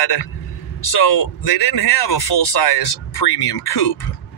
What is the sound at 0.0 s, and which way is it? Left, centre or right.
Speech, left.